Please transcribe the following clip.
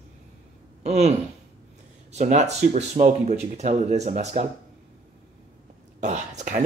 So not super smoky, but you can tell it is a mezcal. It's kind